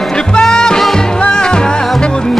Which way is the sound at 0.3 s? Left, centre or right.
Centre.